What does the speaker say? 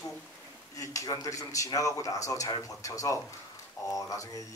이 기간들이 좀 지나가고 나서 잘 버텨서 나중에.